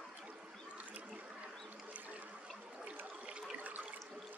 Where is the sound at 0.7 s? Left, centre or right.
Right.